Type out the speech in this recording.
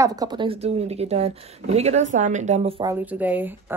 I have a couple things to do. We need to get done. We need to get an assignment done before I leave today.